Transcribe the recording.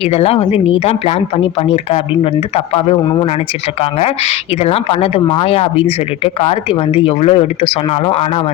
இதெல்லாம் வந்து நீ தான் பிளான் பண்ணி பண்ணியிருக்க அப்படின்னு வந்து தப்பாகவே இன்னமும் நினச்சிட்டு இருக்காங்க. இதெல்லாம் பண்ணது மாயா அப்படின்னு சொல்லிட்டு கார்த்தி வந்து எவ்வளோ எடுத்து சொன்னாலும் ஆனால்.